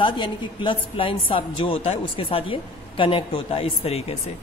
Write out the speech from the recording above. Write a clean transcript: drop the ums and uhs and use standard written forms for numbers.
यानी कि clutch spline साथ जो होता है उसके साथ ये कनेक्ट होता है इस तरीके से।